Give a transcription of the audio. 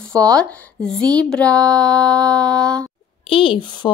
For zebra. A for